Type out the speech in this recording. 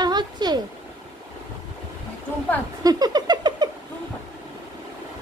হচ্ছে। টুম্পা। টুম্পা।